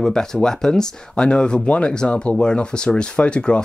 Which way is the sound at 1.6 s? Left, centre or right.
Left.